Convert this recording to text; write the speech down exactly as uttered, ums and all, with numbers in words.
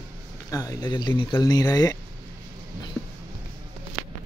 आइला जल्दी निकल नहीं रहा है।